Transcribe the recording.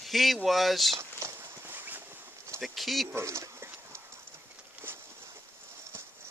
He was the keeper.